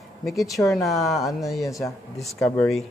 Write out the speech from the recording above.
Make it sure na ano yan siya, discovery.